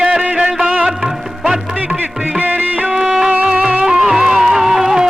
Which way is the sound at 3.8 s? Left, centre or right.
Centre.